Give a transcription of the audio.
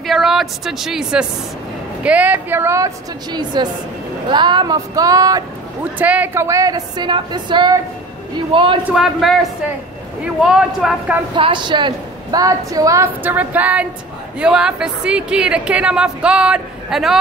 Your hearts to Jesus. Give your hearts to Jesus. Lamb of God, who take away the sin of this earth. He wants to have mercy. He wants to have compassion. But you have to repent. You have to seek ye the kingdom of God and all.